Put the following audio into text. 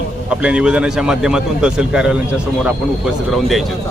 आपल्या निवेदनाच्या माध्यमातून तहसील कार्यालयाच्या समोर आपण उपस्थित राहून द्यायचे.